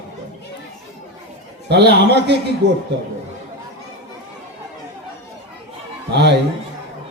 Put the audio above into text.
তাহলে আমাকে কি করতে হবে? তাই।